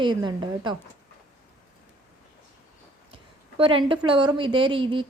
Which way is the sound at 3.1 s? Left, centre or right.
Right.